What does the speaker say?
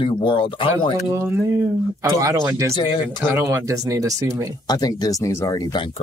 World. I want new. Oh, I don't want Disney. I don't want Disney to sue me. I think Disney's already bankrupt.